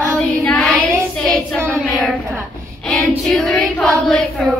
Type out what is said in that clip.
Of the United States of America and to the republic for